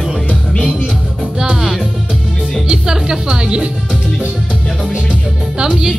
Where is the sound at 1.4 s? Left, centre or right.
Right.